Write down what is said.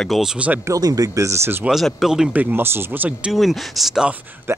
Goals? Was I building big businesses? Was I building big muscles? Was I doing stuff that